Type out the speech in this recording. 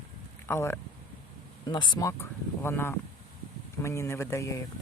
Але на смак вона мені не видає як.